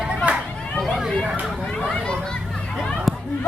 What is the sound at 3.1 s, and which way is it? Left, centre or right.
Chatter, centre.